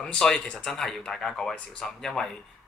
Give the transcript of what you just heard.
咁所以其實真係要大家各位小心，因為。